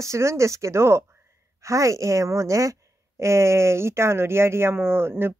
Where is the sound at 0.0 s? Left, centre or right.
Right.